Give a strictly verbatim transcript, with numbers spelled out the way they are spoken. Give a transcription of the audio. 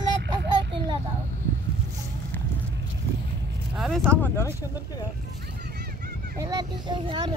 আরে সামান অনেক সুন্দর করে।